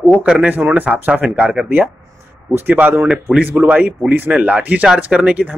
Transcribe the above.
वो करने से उन्होंने साफ साफ इनकार कर दिया। उसके बाद उन्होंने पुलिस बुलवाई, पुलिस ने लाठी चार्ज करने की